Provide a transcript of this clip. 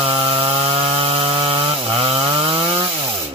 (no speech)